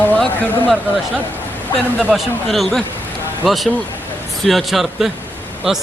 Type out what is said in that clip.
Hava kırdım arkadaşlar. Benim de başım kırıldı. Başım suya çarptı.